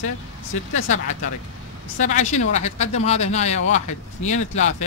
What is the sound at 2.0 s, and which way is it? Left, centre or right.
Speech, left.